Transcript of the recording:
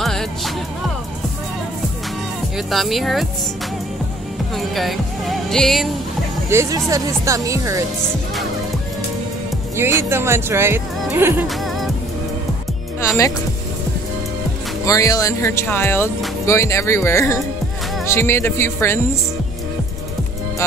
Much. Your tummy hurts? Okay. Jane, Jazer said his tummy hurts. You eat too much, right? Hammock. Mariel and her child going everywhere. She made a few friends.